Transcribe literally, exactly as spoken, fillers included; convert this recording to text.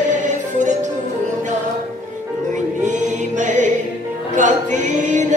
Furtuna, nu-i nimeni ca tine.